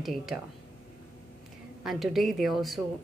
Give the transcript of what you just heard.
Data. And today they also